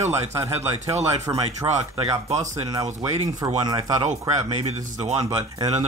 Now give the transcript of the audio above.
Lights, not headlight, tail light for my truck that got busted, and I was waiting for one, and I thought, oh crap, maybe this is the one, but it ended